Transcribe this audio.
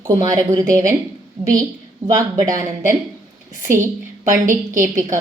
Kumaragurudevan, B Vagbhatanandan, C Pandit K P.